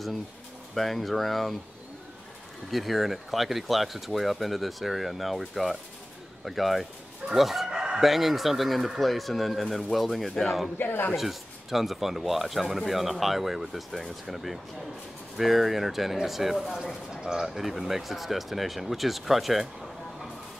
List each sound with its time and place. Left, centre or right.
0.7 s speech: centre
2.7 s speech: centre
7.3 s crowing: centre
8.0 s speech: centre
10.8 s speech: left
11.1 s speech: centre